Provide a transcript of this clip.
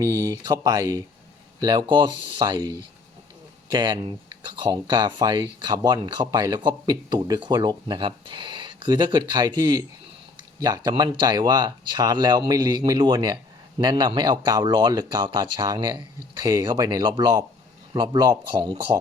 มีเข้าไป แล้วก็ใส่ แกนของกราไฟต์คาร์บอนเข้าไปแล้วก็ปิดตูดด้วยขั้วลบนะครับ คือถ้าเกิดใครที่ อยากจะมั่นใจว่าชาร์จแล้วไม่ leak ไม่รั่วเนี่ย แนะนำให้เอากาวร้อนหรือกาวตาช้างเนี่ยเทเข้าไปในรอบๆของขอบ